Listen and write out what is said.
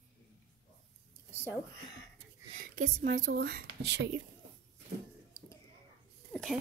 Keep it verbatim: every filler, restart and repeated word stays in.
So, I guess I might as well show you. Okay.